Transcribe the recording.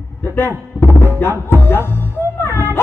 แน่ยัง กูมา